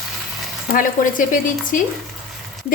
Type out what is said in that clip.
ভালো করে চেপে দিচ্ছি।